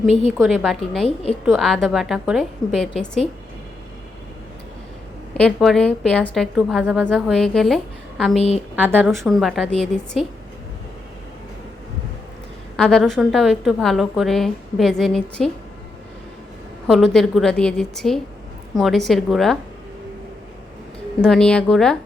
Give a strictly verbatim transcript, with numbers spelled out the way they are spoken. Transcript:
মিহি করে বাটি নাই, একটু আদা বাটা করে বেটেছি। এরপরে পেঁয়াজটা একটু ভাজা ভাজা হয়ে গেলে আমি আদা রসুন বাটা দিয়ে দিচ্ছি। আদা রসুনটাও একটু ভালো করে ভেজে নিচ্ছি। হলুদের গুঁড়া দিয়ে দিচ্ছি, মরিচের গুঁড়া, ধনিয়া গুঁড়া।